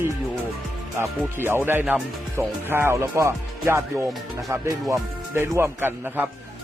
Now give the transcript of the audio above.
ที่อยู่ ภูเขียวได้นำส่งข้าวแล้วก็ญาติโยมนะครับได้ร่วมกันนะครับ